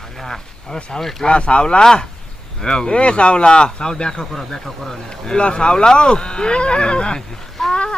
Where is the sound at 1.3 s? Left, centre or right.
Left.